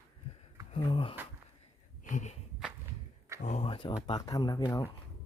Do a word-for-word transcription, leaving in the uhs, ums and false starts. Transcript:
โอ้ โอ้จะออกปากถ้ำแล้วพี่น้อง